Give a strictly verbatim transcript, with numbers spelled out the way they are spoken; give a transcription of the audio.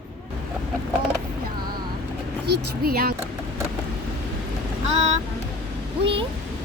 Of ya. Hiçbir yan. Aa, bu ne?